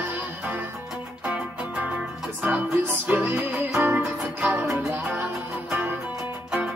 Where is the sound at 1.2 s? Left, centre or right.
Right.